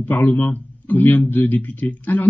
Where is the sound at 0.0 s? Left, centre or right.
Left.